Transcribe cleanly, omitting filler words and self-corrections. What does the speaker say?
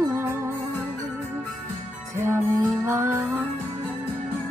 Tell me lies.